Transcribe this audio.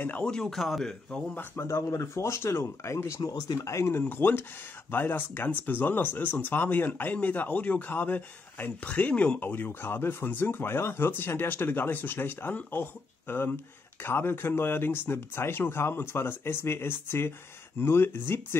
Ein Audiokabel. Warum macht man darüber eine Vorstellung? Eigentlich nur aus dem eigenen Grund, weil das ganz besonders ist. Und zwar haben wir hier ein 1 Meter Audiokabel, ein Premium-Audiokabel von Syncwire. Hört sich an der Stelle gar nicht so schlecht an. Auch Kabel können neuerdings eine Bezeichnung haben, und zwar das SWSC 017.